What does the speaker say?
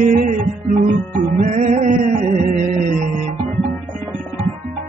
रूप में।